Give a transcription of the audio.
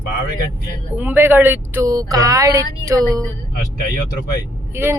ಬಾವಿಗಟ್ಟಿ. ಉಂಬೆಗಳಿತ್ತು, ಕಾಡಿತ್ತು. ಅಷ್ಟೇ, 50 ರೂಪಾಯಿ. ಇದೆಂತ?